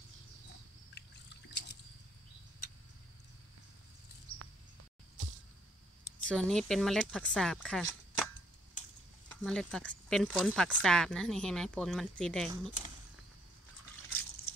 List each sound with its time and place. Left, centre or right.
0.9 s bird: left
6.2 s speech: centre
9.3 s speech: centre